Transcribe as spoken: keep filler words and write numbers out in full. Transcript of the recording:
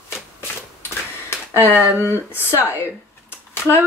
Um, so, Chloe.